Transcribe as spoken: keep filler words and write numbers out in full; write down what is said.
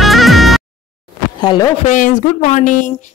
Hello friends, good morning.